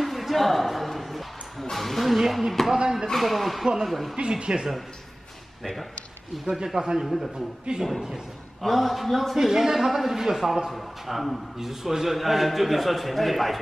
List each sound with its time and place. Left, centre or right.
0.0 s music: centre
2.6 s a man's voice: centre
4.2 s speech: right
5.6 s speech: centre
6.4 s speech: centre
7.7 s speech: right
8.6 s a man's voice: centre
9.4 s a man's voice: centre